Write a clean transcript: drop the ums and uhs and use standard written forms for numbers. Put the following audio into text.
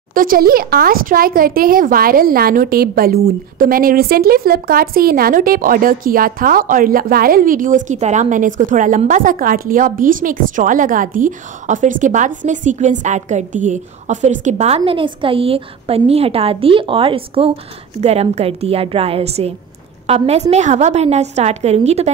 तो चलिए आज ट्राई करते हैं viral nano tape balloon. तो मैंने रिसेंटली फ्लिपकार्ट से ये nano tape order किया था और वायरल वीडियोस की तरह मैंने इसको थोड़ा लंबा सा काट लिया और बीच में एक स्ट्रॉ लगा दी और फिर इसके बाद इसमें सीक्वेंस ऐड कर दिए और फिर इसके बाद मैंने इसका ये पन्नी हटा दी और इसको गर्म कर दिया ड्रायर से। अब मैं इसमें हवा भरना स्टार्ट करूँगी। तो।